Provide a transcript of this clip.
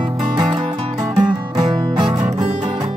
(no speech)